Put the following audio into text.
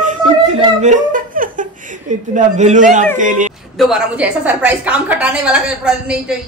इतना बैलून आपके लिए। दोबारा मुझे ऐसा सरप्राइज काम खटाने वाला सरप्राइज नहीं चाहिए।